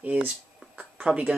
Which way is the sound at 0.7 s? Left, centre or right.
Right.